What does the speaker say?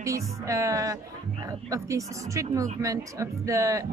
this street movement of the